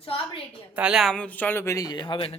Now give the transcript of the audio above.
সব রেডি। তাহলে আমি চলো বেরিয়ে যাই, হবে না।